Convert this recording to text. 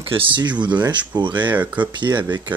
Que si je voudrais, je pourrais copier avec